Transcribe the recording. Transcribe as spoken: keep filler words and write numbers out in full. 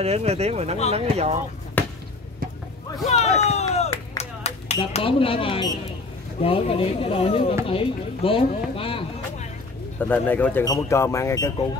Đến tiếng mà nắng nắng cái giò. Đập bóng ra ngoài. Đội và điểm cho đội Hiếu Cẩm Mỹ bốn ba. Tình hình này coi chừng không có cơm ăn nghe các cô.